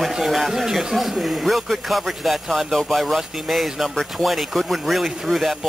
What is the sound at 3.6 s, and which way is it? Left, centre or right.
A man's voice, centre.